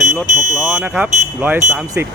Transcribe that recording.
เป็นรถ6ล้อนะครับ130